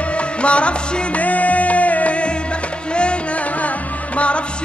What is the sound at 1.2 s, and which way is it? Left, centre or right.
Music, left.